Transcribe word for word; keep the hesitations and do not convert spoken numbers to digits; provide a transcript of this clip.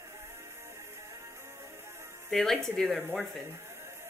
They like to do their morphin'.